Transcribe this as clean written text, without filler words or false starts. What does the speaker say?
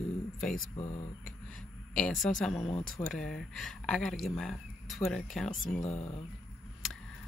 Facebook, and sometimes I'm on Twitter. I gotta give my Twitter account some love.